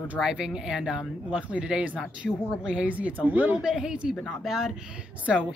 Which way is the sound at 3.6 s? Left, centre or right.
Centre.